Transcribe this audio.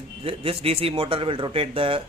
This DC motor will rotate the